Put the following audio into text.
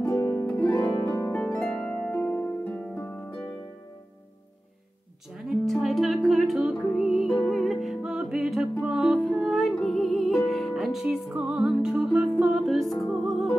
Janet tied her kirtle green a bit above her knee, and she's gone to her father's court.